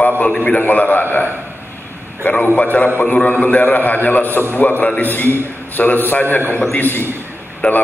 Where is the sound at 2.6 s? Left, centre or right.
Left.